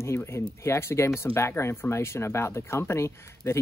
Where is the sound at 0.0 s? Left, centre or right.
Left.